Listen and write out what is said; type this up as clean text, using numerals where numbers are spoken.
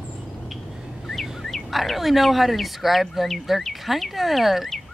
I don't really know how to describe them. They're kind of